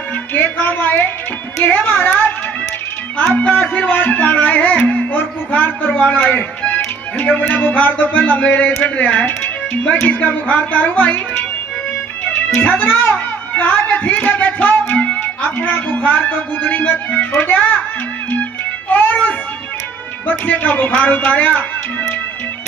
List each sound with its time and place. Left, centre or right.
0.3 s a man's voice: left
3.3 s a man's voice: left
12.5 s a man's voice: left
18.3 s music: left
20.2 s a man's voice: left